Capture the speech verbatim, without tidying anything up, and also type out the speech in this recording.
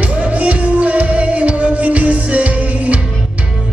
Working away, working to save.